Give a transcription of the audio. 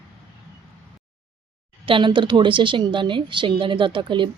त्यानंतर थोडेसे शेंगदाणे दाताखाली.